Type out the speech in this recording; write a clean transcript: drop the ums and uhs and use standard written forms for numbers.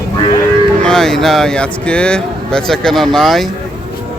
নাই নাই, আজকে বেচা কেনা নাই।